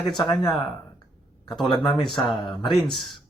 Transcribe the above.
Sa kanya, katulad namin sa Marines.